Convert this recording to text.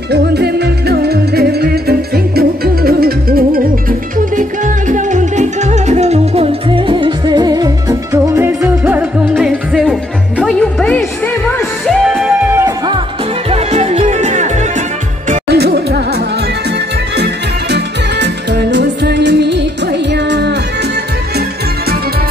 Unde merg, de unde merg, îmi țin cuvântul. Unde cadră, unde cadră, nu încolțește. Dumnezeu, doar Dumnezeu, vă iubește, mă, și ha, toată lumea. Îndura, că nu stă nimic pe ea.